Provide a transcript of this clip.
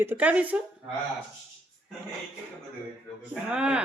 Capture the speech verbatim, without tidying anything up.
તો કાવી શું? હા. કેટલું બધું. હા.